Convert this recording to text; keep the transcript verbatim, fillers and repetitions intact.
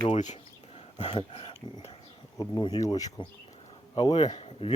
Видалить одну гілочку. Але він.